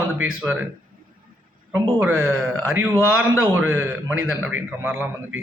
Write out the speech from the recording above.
வந்து பேசுவார். ரொம்ப ஒரு அறிவார்ந்த ஒரு மனிதன் அப்படின்ற மாதிரிலாம் வந்து.